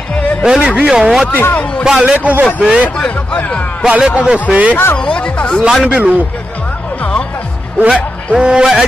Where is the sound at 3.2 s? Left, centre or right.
Left.